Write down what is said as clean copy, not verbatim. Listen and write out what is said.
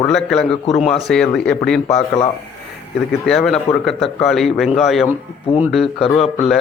உருளைக்கிழங்கு குருமா செய்கிறது எப்படின்னு பார்க்கலாம். இதுக்கு தேவையான பொருட்கள் தக்காளி, வெங்காயம், பூண்டு, கருவேப்பிலை.